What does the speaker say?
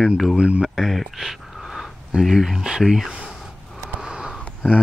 Handle in my axe, as you can see. I